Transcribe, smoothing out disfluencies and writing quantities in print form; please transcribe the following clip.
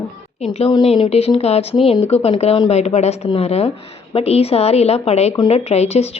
ఇంట్లో ఉన్న ఇన్విటేషన్ కార్డ్స్ని ఎందుకు పనికిరావని బయటపడేస్తున్నారా? బట్ ఈసారి ఇలా పడేయకుండా ట్రై చేసి.